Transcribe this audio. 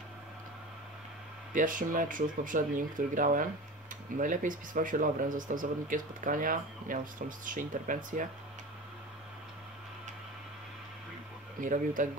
W pierwszym meczu, w poprzednim, który grałem, najlepiej spisywał się Lovren, został zawodnikiem spotkania, miał tam 3 interwencje. I robił tak.